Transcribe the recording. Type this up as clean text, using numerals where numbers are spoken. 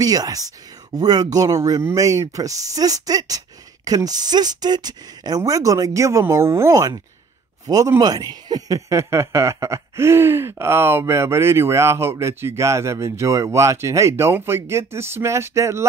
Be us. We're going to remain persistent, consistent, and we're going to give them a run for the money. Oh, man. But anyway, I hope that you guys have enjoyed watching. Hey, don't forget to smash that like.